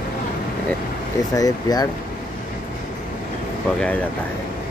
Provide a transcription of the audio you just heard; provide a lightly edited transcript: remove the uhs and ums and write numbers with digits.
ऐसा ये प्यार पकाया जाता है।